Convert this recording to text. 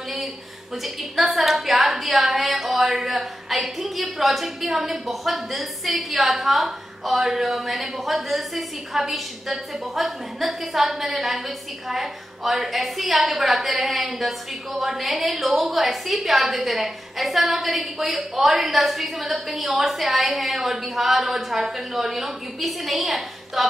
मुझे इतना सारा प्यार दिया है और I think ये प्रोजेक्ट भी हमने बहुत दिल से किया था और मैंने बहुत दिल से सीखा भी, शिद्दत से, बहुत मेहनत के साथ मैंने लैंग्वेज सीखा है और ऐसे ही आगे बढ़ाते रहे हैं इंडस्ट्री को और नए नए लोगों को ऐसे ही प्यार देते रहे। ऐसा ना करें कि कोई और इंडस्ट्री से, मतलब कहीं और से आए हैं और बिहार और झारखंड और यूपी से नहीं है तो आप।